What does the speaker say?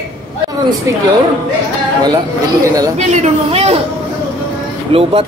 Ang stick yun? Wala, hindi ko dinala. Bili doon mamaya. Lobat.